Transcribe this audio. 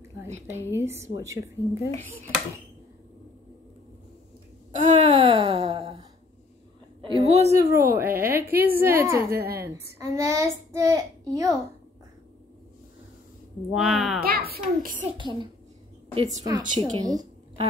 Like this. Watch your fingers. It was a raw egg, is it, at the end? And there's the yolk. Wow. That's from chicken. It's from chicken.